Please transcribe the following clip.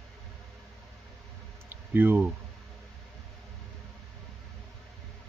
류.